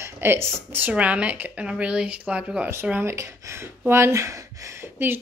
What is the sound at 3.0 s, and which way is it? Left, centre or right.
Speech, right.